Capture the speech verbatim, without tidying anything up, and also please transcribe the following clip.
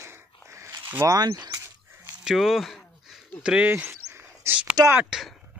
One two three start.